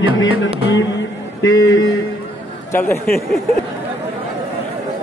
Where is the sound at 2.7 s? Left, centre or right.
Centre.